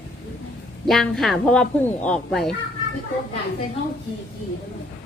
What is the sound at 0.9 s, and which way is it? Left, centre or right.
Speech, centre.